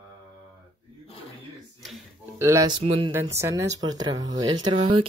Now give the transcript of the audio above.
Las mudanzas por trabajo. El trabajo.